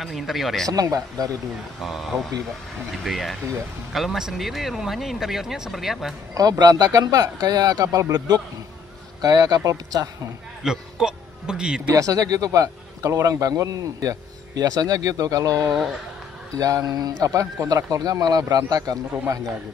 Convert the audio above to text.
Interior ya? Seneng Pak dari dulu. Oh, Hobi Pak. Gitu ya. Iya. Kalau Mas sendiri rumahnya interiornya seperti apa? Oh, berantakan Pak, kayak kapal beleduk, kayak kapal pecah. Loh, kok begitu? Biasanya gitu Pak. Kalau orang bangun ya biasanya gitu. Kalau yang apa kontraktornya malah berantakan rumahnya gitu.